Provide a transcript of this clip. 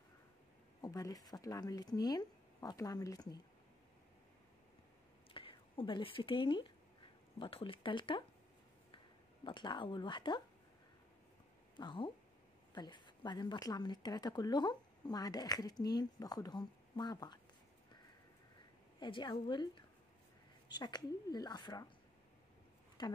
وبلف، اطلع من الاتنين واطلع من الاتنين، وبلف تاني وبدخل التالتة، بطلع أول واحدة اهو، بلف، وبعدين بطلع من التلاتة كلهم ما عدا آخر اتنين باخدهم مع بعض. ادي أول شكل للافرع.